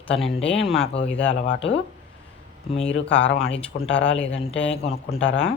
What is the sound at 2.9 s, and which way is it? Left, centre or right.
Speech, centre.